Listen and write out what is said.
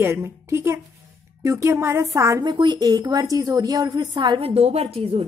में, ठीक है, क्योंकि हमारा साल में कोई एक बार चीज हो रही है और फिर साल में दो बार चीज हो।